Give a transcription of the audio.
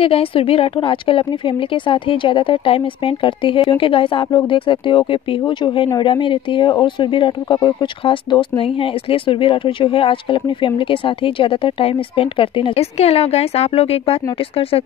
Guys Surabhi Rathore आजकल अपनी family के साथ ही ज्यादातर टाइम स्पेंड करती है, क्योंकि गाइस आप लोग देख सकते हो कि पीहू जो है नोएडा में रहती है और सुरभि राठौर का कोई कुछ खास दोस्त नहीं है, इसलिए सुरभि राठौर जो है आजकल अपनी फैमिली के साथ ही ज्यादातर टाइम स्पेंड करती है। इसके अलावा गाइस आप लोग एक बात नोटिस कर सकते